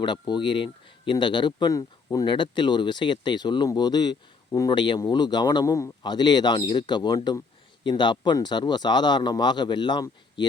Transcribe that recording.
விடப் போகிறேன். இந்த கருப்பன் உன்னிடத்தில் ஒரு விஷயத்தை சொல்லும்போது உன்னுடைய முழு கவனமும் அதிலேதான் இருக்க வேண்டும். இந்த அப்பன் சர்வ சாதாரணமாகவெல்லாம்.